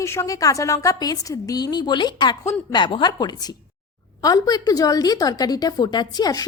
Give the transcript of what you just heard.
সঙ্গে কাঁচা লঙ্কা পেস্ট দিইনি বলেই এখন ব্যবহার করেছি। অল্প একটু জল দিয়ে তরকারিটা ফোটাচ্ছি আর।